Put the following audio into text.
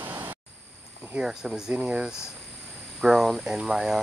Here are some zinnias grown in my